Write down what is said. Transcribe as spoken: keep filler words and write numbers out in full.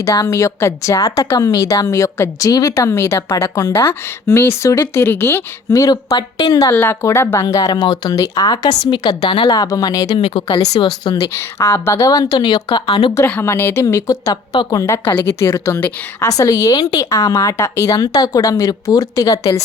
మీ యొక్క జాతకం మీద, మీ యొక్క జీవితం మీద పడకుండా మీ సుడి తిరిగి మీరు పట్టిందల్లా కూడా బంగారం అవుతుంది. ఆకస్మిక ధనలాభం అనేది మీకు కలిసి వస్తుంది. ఆ భగవంతుని యొక్క అనుగ్రహం అనేది మీకు తప్పకుండా కలిగి తీరుతుంది. అసలు ఏంటి ఆ మాట, ఇదంతా కూడా మీరు పూర్తిగా తెలుసు.